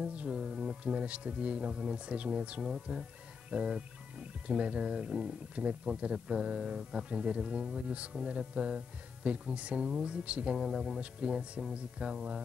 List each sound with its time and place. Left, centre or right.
0.0 s speech: centre
3.4 s music: centre
4.5 s speech: right